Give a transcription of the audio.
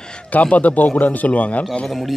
காப்பாற்ற போகக்கூடாதுன்னு சொல்லுவாங்க. காப்பாற்ற முடியும்.